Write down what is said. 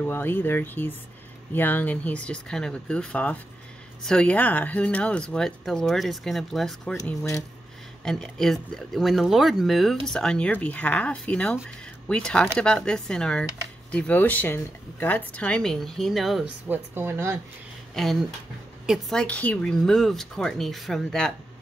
Well either. He's young and he's just kind of a goof off. So yeah, who knows what the Lord is going to bless Courtney with. And is when the Lord moves on your behalf, you know, we talked about this in our devotion, God's timing, he knows what's going on. And it's like he removed Courtney from that.